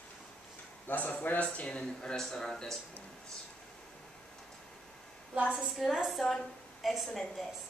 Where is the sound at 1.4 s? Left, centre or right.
Left.